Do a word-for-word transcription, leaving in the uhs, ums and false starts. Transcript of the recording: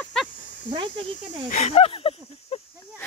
Bright lagi ka dahil.